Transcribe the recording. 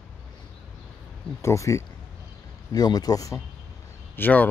توفيق اليوم توفى جاره.